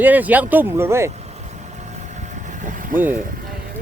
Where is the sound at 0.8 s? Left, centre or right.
Right.